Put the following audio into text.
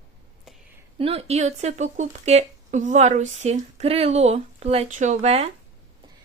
Ну і оце покупки в Варусі. Крило плечове.